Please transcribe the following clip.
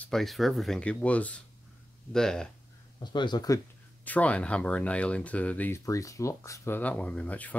Space for everything. It was there. I suppose I could try and hammer a nail into these breechblocks, but that won't be much fun.